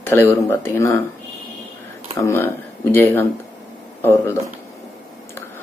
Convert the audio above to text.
தலைவரும் பார்த்தீங்கன்னா நம்ம விஜயகாந்த் அவர்கள் தான்.